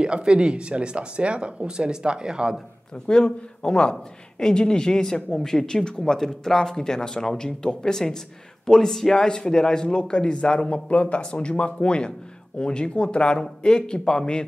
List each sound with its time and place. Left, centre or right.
0.0 s speech: right
3.1 s a man's voice: centre